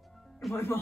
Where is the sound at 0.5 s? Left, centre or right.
Left.